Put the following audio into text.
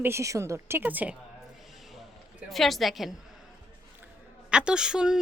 বেশি সুন্দর, ঠিক আছে? ফার্স্ট দেখেন এত সুন্দর।